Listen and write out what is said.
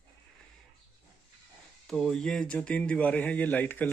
तो ये जो तीन दीवारें हैं ये लाइट कलर।